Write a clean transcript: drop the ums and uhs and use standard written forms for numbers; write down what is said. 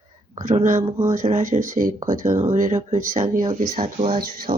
그러나 무엇을 하실 수 있거든 우리를 불쌍히 여기사 도와 주소서.